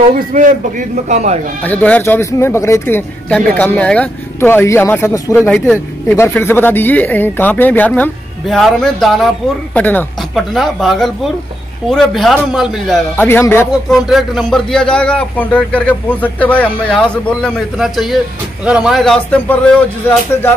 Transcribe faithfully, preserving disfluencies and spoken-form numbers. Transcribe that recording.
चौबीस में बकरीद में काम आएगा। अच्छा, दो हज़ार चौबीस में बकरीद के टाइम पे काम में आएगा। तो ये हमारे साथ में सूरज भाई थे, एक बार फिर से बता दीजिए कहाँ पे हैं बिहार में हम? बिहार में दानापुर, पटना, पटना, भागलपुर, पूरे बिहार में माल मिल जाएगा। अभी हम आपको कॉन्ट्रैक्ट नंबर दिया जाएगा, आप कॉन्ट्रैक्ट करके पूछ सकते हैं भाई हम यहाँ से बोल रहे हैं हमें इतना चाहिए। अगर हमारे रास्ते में पड़ रहे हो, जिस रास्ते जा।